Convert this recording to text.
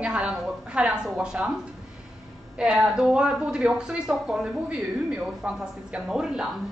Herrans år sedan. Då bodde vi också i Stockholm, nu bor vi i Umeå, fantastiska Norrland.